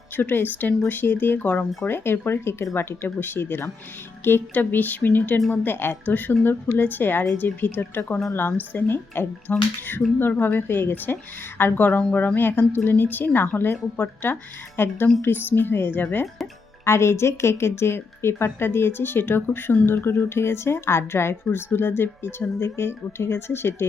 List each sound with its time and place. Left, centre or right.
0.2 s a woman's voice: left
1.9 s a woman's voice: left
16.8 s a woman's voice: left